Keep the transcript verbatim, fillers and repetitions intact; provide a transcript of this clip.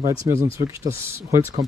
Weil es mir sonst wirklich das Holz komplett